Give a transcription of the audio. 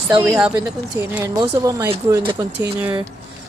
That we have in the container, and most of them I grew in the container.